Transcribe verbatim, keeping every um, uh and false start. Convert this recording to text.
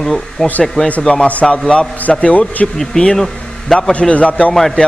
Consequência do amassado lá, precisa ter outro tipo de pino, dá para utilizar até o martelo.